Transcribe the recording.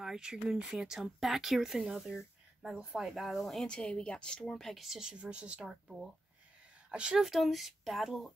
Hi, Dragoon Phantom, back here with another Metal Fight battle, and today we got Storm Pegasus versus Darkbull. I should have done this battle